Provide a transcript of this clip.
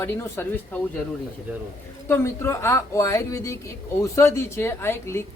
બોડીનું service થવું જરૂરી છે. જરૂર. તો મિત્રો, આ આયુર્વેદિક એક ઔષધિ છે, આ એક.